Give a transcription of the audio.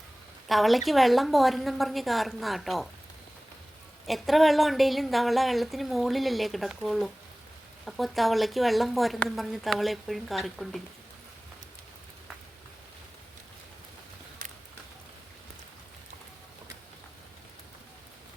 തവളയ്ക്ക് വെള്ളം പോരെന്നും പറഞ്ഞ് കാറുന്ന കേട്ടോ. എത്ര വെള്ളം ഉണ്ടെങ്കിലും തവള വെള്ളത്തിന് മുകളിലല്ലേ കിടക്കുകയുള്ളൂ. അപ്പോൾ തവളയ്ക്ക് വെള്ളം പോരെന്നും പറഞ്ഞ് തവള എപ്പോഴും കാറിക്കൊണ്ടിരിക്കും.